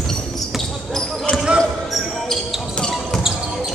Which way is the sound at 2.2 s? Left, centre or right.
Centre.